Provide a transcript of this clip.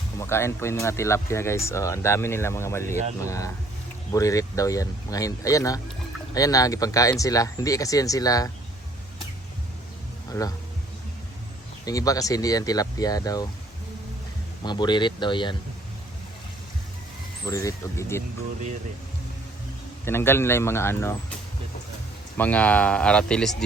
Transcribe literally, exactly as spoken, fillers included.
Kumakain po yung mga tilapia, guys. Oh, ang dami nila mga maliit, mga buririt daw yan. Mga hin- ayan na. Ayan na, gipangkain sila. Hindi kasi yan sila. Ala. Yung iba kasi hindi yan tilapia daw. Mga buririt daw yan. Buririt og igit. Buriri. Tinanggal nila yung mga ano, mga aratilis.